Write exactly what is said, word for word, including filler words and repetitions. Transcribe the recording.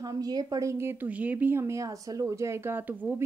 हम ये पढ़ेंगे तो ये भी हमें हासिल हो जाएगा, तो वो भी।